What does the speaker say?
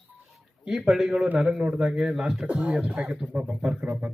ಈ ಬಳ್ಳಿಗಳು ನನಗೆ ನೋಡಿದಾಗೆ ಲಾಸ್ಟ್ 2 ಇಯರ್ಸ್ನಾಗೆ ತುಂಬ ಬಂಪರ್ ಕ್ರಾಪ್ ಅಂತ.